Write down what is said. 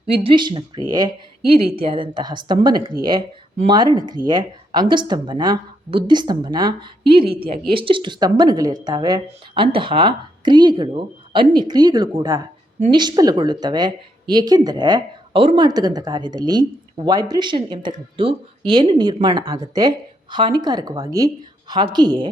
ವಿದ್ವೇಷಣ ಕ್ರಿಯೆ, ಈ ರೀತಿಯಾದಂತಹ ಸ್ತಂಭನ ಕ್ರಿಯೆ, ಮಾರಣ ಕ್ರಿಯೆ, ಅಂಗಸ್ತಂಭನ, ಬುದ್ಧಿಸ್ತಂಭನ, ಈ ರೀತಿಯಾಗಿ ಎಷ್ಟೆಷ್ಟು ಸ್ತಂಭನಗಳಿರ್ತವೆ ಅಂತಹ ಕ್ರಿಯೆಗಳು, ಅನ್ಯ ಕ್ರಿಯೆಗಳು ಕೂಡ ನಿಷ್ಫಲಗೊಳ್ಳುತ್ತವೆ. ಏಕೆಂದರೆ ಅವ್ರು ಮಾಡ್ತಕ್ಕಂಥ ಕಾರ್ಯದಲ್ಲಿ ವೈಬ್ರೇಷನ್ ಎಂಬತಕ್ಕಂಥದ್ದು ಏನು ನಿರ್ಮಾಣ ಆಗುತ್ತೆ ಹಾನಿಕಾರಕವಾಗಿ, ಹಾಗೆಯೇ.